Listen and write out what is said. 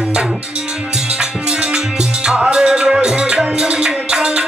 अरे रोही गई।